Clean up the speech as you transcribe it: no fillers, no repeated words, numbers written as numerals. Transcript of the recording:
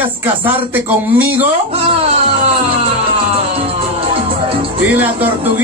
¿Casarte conmigo? Y la tortuguita.